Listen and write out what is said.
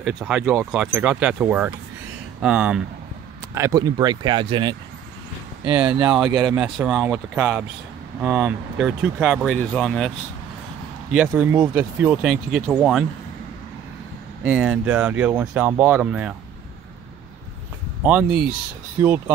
It's a hydraulic clutch. I got that to work. I put new brake pads in it, and now I gotta mess around with the carbs. There are two carburetors on this. You have to remove the fuel tank to get to one, and the other one's down bottom there. On these fuel,